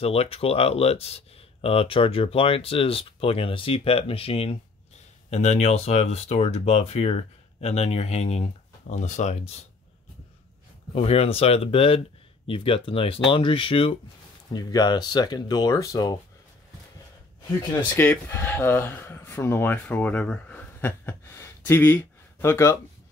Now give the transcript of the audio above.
Electrical outlets, charge your appliances, plug in a CPAP machine, and then you also have the storage above here, and then you're hanging on the sides. Over here on the side of the bed, you've got the nice laundry chute. You've got a second door, so you can escape from the wife or whatever. TV hookup.